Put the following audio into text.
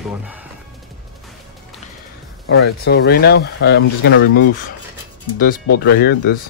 All right, so right now I'm just gonna remove this bolt right here, this.